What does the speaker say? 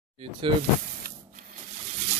YouTube.